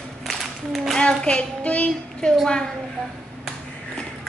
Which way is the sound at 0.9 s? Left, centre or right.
Centre.